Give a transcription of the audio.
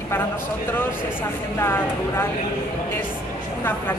Para nosotros esa agenda rural es una